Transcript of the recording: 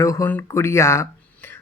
আরোহণ করিয়া।